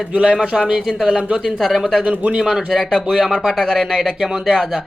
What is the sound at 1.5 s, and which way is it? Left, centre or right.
Speech, centre.